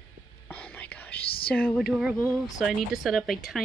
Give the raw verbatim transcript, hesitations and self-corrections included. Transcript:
Oh my gosh, so adorable. So I need to set up a tiny